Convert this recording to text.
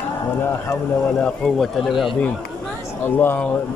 ولا حول ولا قوة إلا بالله العظيم. الله.